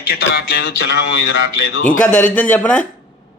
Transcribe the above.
ఐక్యత రావట్లేదు, చలనం ఇది రావట్లేదు. ఇంకా దరిద్రం చెప్పనా?